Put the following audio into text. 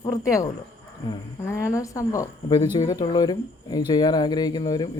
വൃത്തിയാവുമല്ലോ. അങ്ങനെയാണ് സംഭവം. അപ്പോൾ ഇത് ചെയ്തിട്ടുള്ളവരും ഈ ചെയ്യാൻ ആഗ്രഹിക്കുന്നവരും.